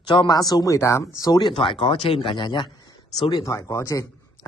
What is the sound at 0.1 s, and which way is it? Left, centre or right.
Speech, centre.